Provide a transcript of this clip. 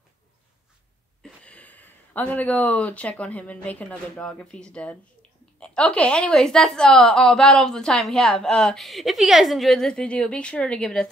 I'm gonna go check on him and make another dog if he's dead. Okay, anyways, that's about all the time we have. If you guys enjoyed this video, be sure to give it a